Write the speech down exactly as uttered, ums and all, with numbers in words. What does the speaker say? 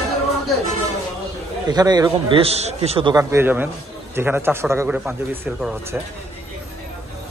এখানে এরকম বেশ কিছু দোকান পেয়ে যাবেন যেখানে চারশো টাকা করে পাঞ্জাবি সেল করা হচ্ছে।